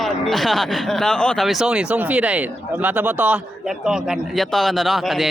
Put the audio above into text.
แต่โอ้ ถ้าไปส่งนี่ส่งฟรีได้ มาแต่บ่ต่อ อย่าต่อกัน อย่าต่อกันเนาะ ก็